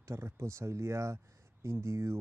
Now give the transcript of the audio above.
Responsabilidad individual.